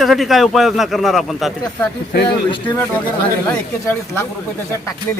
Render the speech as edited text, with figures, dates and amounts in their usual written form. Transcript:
त्यासाठी काय उपाययोजना करणार आपण तातडीने? त्यासाठी ते एस्टिमेट वगैरे झालेला, 41 लाख रुपये त्याच्यात टाकलेले.